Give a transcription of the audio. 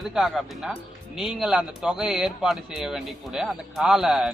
எதுக்காக அப்படின்னா, நீங்கள் அந்த தொகையை ஏற்பாடு செய்ய வேண்டிய கூட அந்த கால